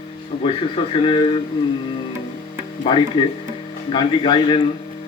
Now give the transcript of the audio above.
বৈশিষ্ট্য সেনের বাড়িতে গানটি গাইলেন।